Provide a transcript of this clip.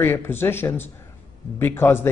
Positions because they